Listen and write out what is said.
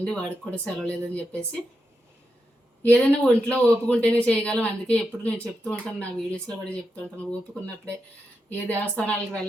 వాడికి కూడా సెలవు లేదని చెప్పేసి. ఏదైనా ఒంట్లో ఓపిక ఉంటేనే చేయగలం. అందుకే ఎప్పుడు నేను చెప్తూ ఉంటాను, నా వీడియోస్లో కూడా చెప్తూ ఉంటాను, ఓపిక ఉన్నప్పుడే ఏ దేవస్థానాలకు వెళ్ళాలి.